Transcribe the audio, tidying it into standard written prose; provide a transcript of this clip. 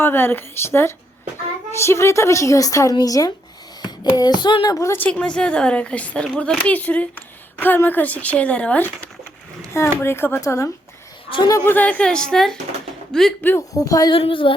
Abi arkadaşlar. Şifreyi tabii ki göstermeyeceğim. Sonra burada çekmeceler de var arkadaşlar. Burada bir sürü karma karışık şeyler var. Hemen burayı kapatalım. Sonra burada arkadaşlar büyük bir hoparlörümüz var.